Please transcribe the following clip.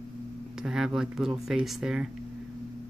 To have like the little face there.